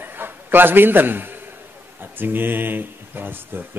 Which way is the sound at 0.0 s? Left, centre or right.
Right.